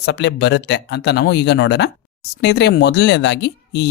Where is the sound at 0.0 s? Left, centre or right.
Left.